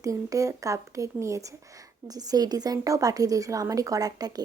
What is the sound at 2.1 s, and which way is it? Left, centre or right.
Speech, right.